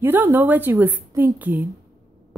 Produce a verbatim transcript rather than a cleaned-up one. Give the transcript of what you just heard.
You don't know what you was thinking.